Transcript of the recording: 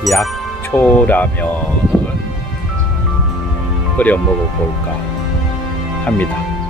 약초라면을 끓여 먹어볼까 합니다.